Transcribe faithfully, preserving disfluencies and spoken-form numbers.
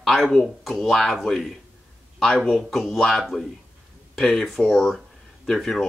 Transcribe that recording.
I will gladly, I will gladly pay for their funeral.